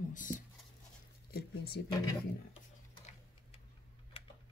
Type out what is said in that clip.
El principio y el final.